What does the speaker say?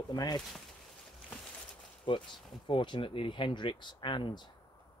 Them out, but unfortunately the Hendrix and